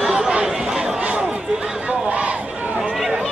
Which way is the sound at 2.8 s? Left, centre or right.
Centre.